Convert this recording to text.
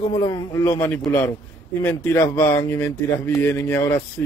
Cómo lo manipularon. Y mentiras van y mentiras vienen y ahora sí.